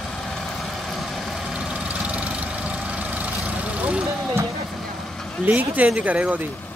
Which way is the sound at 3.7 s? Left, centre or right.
Right.